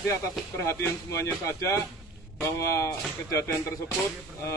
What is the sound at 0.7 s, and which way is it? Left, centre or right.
Speech, left.